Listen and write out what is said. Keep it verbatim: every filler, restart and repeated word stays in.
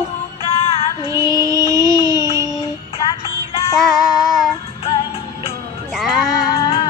Kami, kamilah pendosa.